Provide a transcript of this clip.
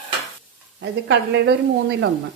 അതായത് കടലയുടെ ഒരു 1/3.